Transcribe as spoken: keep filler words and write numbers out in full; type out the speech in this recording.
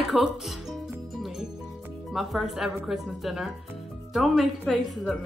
I cooked, me, my first ever Christmas dinner. Don't make faces at me.